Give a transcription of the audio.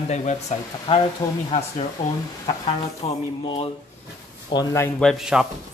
Bandai website. TakaraTomy has their own TakaraTomy Mall online web shop.